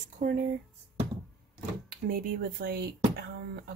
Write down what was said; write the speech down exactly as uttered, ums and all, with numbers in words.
Corner, maybe with like um, a